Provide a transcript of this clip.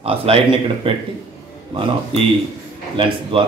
ఆ స్లైడ్ని ఇక్కడ పెట్టి మనం ఈ లెన్స్ ద్వారా.